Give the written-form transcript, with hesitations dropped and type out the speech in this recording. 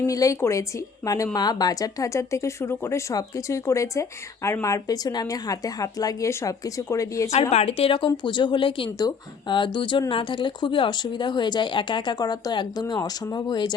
মিলেই করেছি, মানে মা বাজার টাজার থেকে শুরু করে সব কিছুই করেছে, আর মার পেছনে আমি হাতে হাত লাগিয়ে সব কিছু করে দিয়েছি। আর বাড়িতে এরকম পুজো হলে কিন্তু দুজন না থাকলে খুবই অসুবিধা হয়ে যায়, একা একা করা তো একদমই অসম্ভব হয়ে যায়।